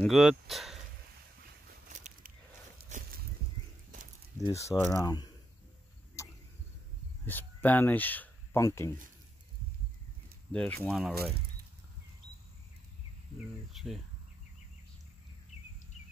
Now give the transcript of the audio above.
Good. These are Spanish pumpkin. There's one already. Let's see.